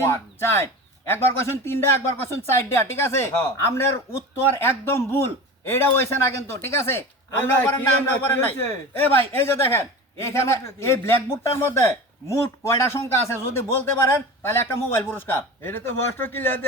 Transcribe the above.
চার। একবার কোশ্চেন তিনটা, একবার কোশ্চেন চারটা, ঠিক আছে? হ্যাঁ। আপনার উত্তর একদম ভুল, এইটা হইছে না কিন্তু, ঠিক আছে? আমরা পারেন না, আমরা পারেন নাই। এ ভাই, এই যে দেখেন, এখানে এই ব্ল্যাকবোর্ডটার মধ্যে মোট কয়টা সংখ্যা আছে যদি বলতে পারেন তাহলে একটা মোবাইল পুরস্কার। এটা তো ফার্স্ট ক্লিয়ার।